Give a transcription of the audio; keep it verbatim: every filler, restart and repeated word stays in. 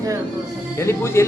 ಎಲ್ಲಿ ಪೂಜೆ?